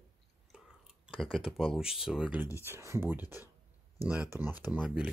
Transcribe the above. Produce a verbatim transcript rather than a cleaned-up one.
Как это получится выглядеть будет на этом автомобиле.